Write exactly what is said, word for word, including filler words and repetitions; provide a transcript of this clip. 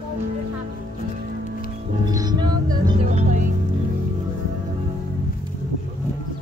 No, they're still playing.